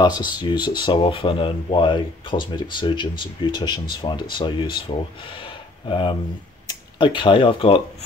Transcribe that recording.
Artists use it so often and why cosmetic surgeons and beauticians find it so useful. Okay, I've got